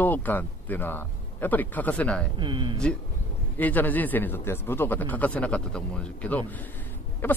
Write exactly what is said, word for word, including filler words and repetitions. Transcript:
道館っていうのはやっぱり欠かせない、うん。じ A ちゃんの人生にとっては武道館って欠かせなかったと思うけど、うん。やっぱ。